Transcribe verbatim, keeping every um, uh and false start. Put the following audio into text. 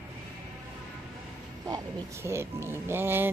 You gotta be kidding me, man.